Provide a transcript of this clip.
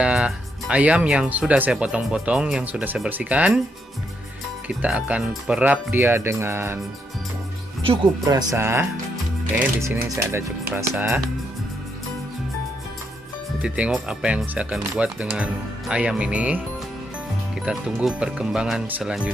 Ayam yang sudah saya potong-potong, yang sudah saya bersihkan, kita akan perap dia dengan cukup rasa. Oke, di sini saya ada cukup rasa. Nanti tengok apa yang saya akan buat dengan ayam ini. Kita tunggu perkembangan selanjutnya.